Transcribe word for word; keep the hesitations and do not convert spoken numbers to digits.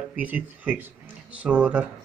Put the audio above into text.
Piece is fixed. So the